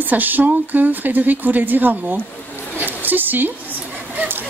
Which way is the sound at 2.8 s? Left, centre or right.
Right.